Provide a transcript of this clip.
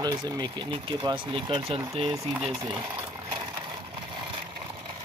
इसे मैकेनिक के पास लेकर चलते हैं सीधे से।